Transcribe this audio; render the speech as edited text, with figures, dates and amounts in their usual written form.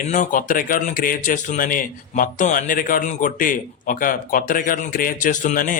ఎన్నో కొత్త రికార్డులను క్రియేట్ చేస్తుందని, మొత్తం అన్ని రికార్డులను కొట్టి ఒక కొత్త రికార్డులను క్రియేట్ చేస్తుందని.